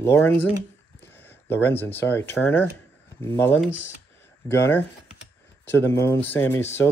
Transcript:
Lorenzen, sorry, Turner, Mullins, Gunner, to the Moon, Sammy.